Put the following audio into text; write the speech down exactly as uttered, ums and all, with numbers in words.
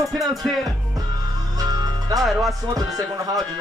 Financeira. Não, era o assunto do segundo round.